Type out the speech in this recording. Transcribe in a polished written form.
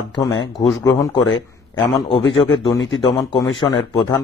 মাধ্যমে ঘুষ গ্রহণ করে এমন অভিযোগে দুর্নীতি দমন কমিশনের প্রধান।